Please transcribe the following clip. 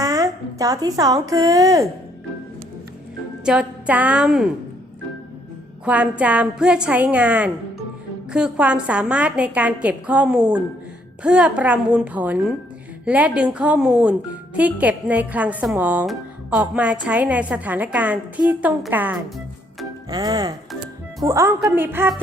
จอที่2คือ จดจำ ความจำเพื่อใช้งาน คือความสามารถในการเก็บข้อมูล เพื่อประมวลผล และดึงข้อมูลที่เก็บในคลังสมองออกมาใช้ในสถานการณ์ที่ต้องการ ครูอ้อมก็มีภาพ